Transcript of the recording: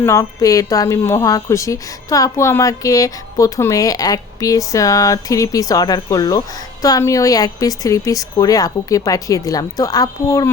Knock পেয়ে তো আমি মহা খুশি। তো আপু আমাকে প্রথমে এক piece three piece order করলো। তো আমি ওই এক piece three piece করে আপুকে পাঠিয়ে দিলাম। তো আপুর